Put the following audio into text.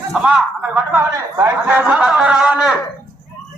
అమ్మా, అక్కడ పట్టుకోవాలి. దయచేసి పక్క రావాలి.